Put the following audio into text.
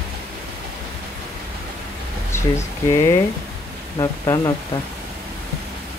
Çizgi nokta nokta.